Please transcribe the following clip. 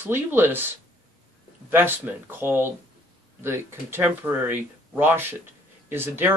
Sleeveless vestment, called the contemporary rochet, is a